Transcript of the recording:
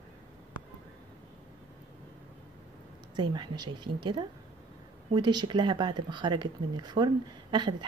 زي ما إحنا شايفين كده. ودي شكلها بعد ما خرجت من الفرن، اخدت.